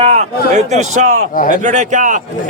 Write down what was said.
3100 টাকা।